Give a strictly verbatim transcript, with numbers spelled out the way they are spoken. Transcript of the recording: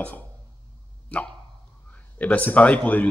Enfants? Non. Et ben c'est pareil pour des lunettes.